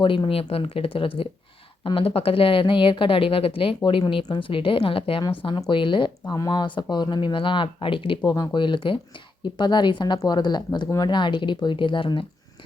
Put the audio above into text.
கோடி முனியப்பனுக்கு எடுத்துறதுக்கு. நம்ம வந்து பக்கத்தில் இருந்தால் ஏற்காடு அடிவாரத்துலேயே கோடி முனியப்பன் சொல்லிட்டு நல்லா ஃபேமஸான கோயில். அமாவாசை பௌர்ணமி மாதிரிலாம் நான் அடிக்கடி போவேன் கோயிலுக்கு. இப்போ தான் ரீசெண்டாக போகிறதில்ல. அதுக்கு முன்னாடி நான் அடிக்கடி போயிட்டே தான் இருந்தேன்.